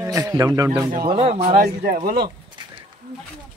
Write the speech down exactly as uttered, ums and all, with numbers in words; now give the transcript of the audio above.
डम डम डम डम। बोलो महाराज की जय बोलो।